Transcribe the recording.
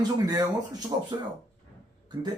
상속 내용을 할 수가 없어요. 근데.